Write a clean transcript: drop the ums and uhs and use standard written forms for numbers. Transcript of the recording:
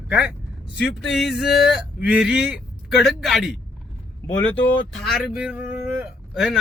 काय Swift is very कडक गाडी बोले तो थार बीर है ना.